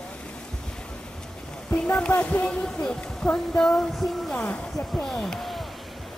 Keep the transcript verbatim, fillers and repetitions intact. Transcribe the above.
Bib number twenty-six, Kondo Shinya, Japan.